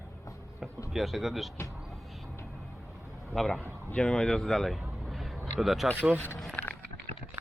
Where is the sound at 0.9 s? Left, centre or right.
Centre.